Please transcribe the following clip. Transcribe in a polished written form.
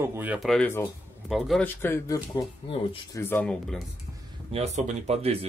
Я прорезал болгарочкой дырку, ну вот чуть резанул, блин. Не особо не подлезешь.